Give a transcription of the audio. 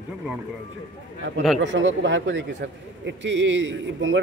ଗ୍ରହଣ କରାଯାଉଛି। ପ୍ରସଙ୍ଗକୁ ବାହାରକୁ ଯାଇକି ସାର୍, ଏଠି ବଙ୍ଗଳା।